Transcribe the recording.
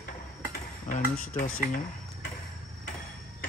Nah, ini situasinya.